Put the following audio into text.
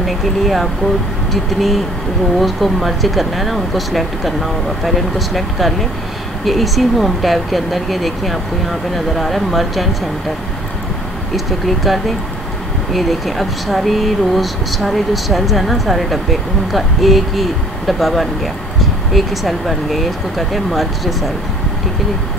करने के लिए आपको जितनी रोज़ को मर्ज करना है ना, उनको सिलेक्ट करना होगा। पहले उनको सिलेक्ट कर लें। ये इसी होम टैब के अंदर ये देखें, आपको यहाँ पे नज़र आ रहा है merge and centre, इस पर क्लिक कर दें। ये देखें, अब सारी रोज़, सारे जो सेल्स हैं ना, सारे डब्बे, उनका एक ही डब्बा बन गया, एक ही सेल बन गया। ये इसको कहते हैं मर्ज सेल, ठीक है जी।